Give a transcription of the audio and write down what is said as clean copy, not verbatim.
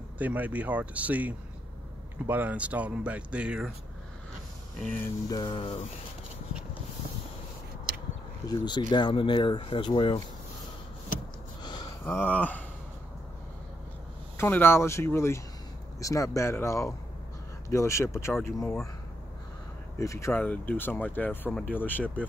They might be hard to see, but I installed them back there. And as you can see down in there as well. $20, it's not bad at all. Dealership will charge you more if you try to do something like that from a dealership. If